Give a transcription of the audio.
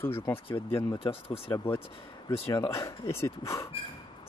Truc, je pense qu'il va être bien de moteur, ça se trouve c'est la boîte, le cylindre, et c'est tout.